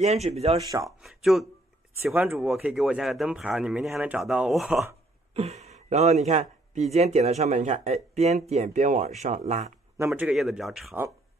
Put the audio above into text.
胭脂比较少，就喜欢主播可以给我加个灯牌，你明天还能找到我。然后你看笔尖点在上面，你看，哎，边点边往上拉，那么这个叶子比较长。